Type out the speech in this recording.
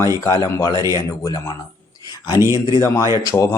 കാലം വളരെ അനുകൂലമാണ്. അനിയന്ത്രിതമായ ക്ഷോഭം.